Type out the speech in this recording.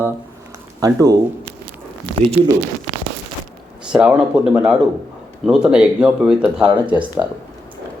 అంటూ ద్విజులు శ్రావణ పూర్ణిమ నాడు నూతన యజ్ఞోపవీత ధారణ చేస్తారు.